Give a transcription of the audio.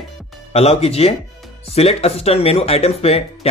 Allow कीजिए। Select assistant menu items पे।